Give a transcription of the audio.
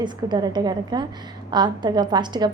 తీసుకున్నారంటే కనుక అంతగా ఫాస్ట్గా.